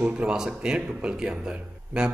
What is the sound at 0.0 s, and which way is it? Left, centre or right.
Speech, centre.